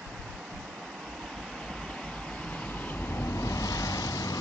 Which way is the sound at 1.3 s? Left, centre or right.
Centre.